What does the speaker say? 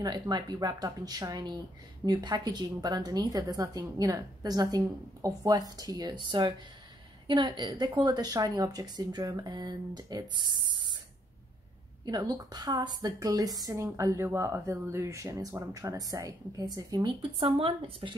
It might be wrapped up in shiny new packaging, but underneath it, there's nothing, you know, there's nothing of worth to you. So, they call it the shiny object syndrome, and it's, look past the glistening allure of illusion is what I'm trying to say. Okay, so if you meet with someone, especially